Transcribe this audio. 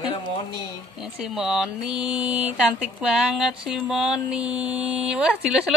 Moni. Ya, si Moni, cantik banget si Moni. Wah, dilus.